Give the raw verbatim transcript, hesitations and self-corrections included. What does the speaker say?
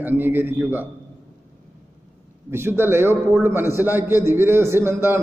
അംഗീകരിക്കുക. വിശുദ്ധ ലെയോപോൾഡ് മനസ്സിലാക്കിയ ദിവ്യരഹസ്യം എന്താണ്?